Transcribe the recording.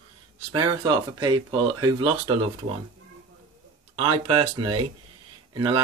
Spare a thought for people who've lost a loved one. I personally, in the